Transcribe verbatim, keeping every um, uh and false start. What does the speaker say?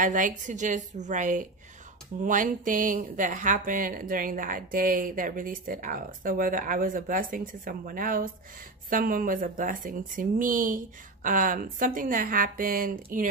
I like to just write one thing that happened during that day that really stood out. So whether I was a blessing to someone else, someone was a blessing to me, um, something that happened, you know,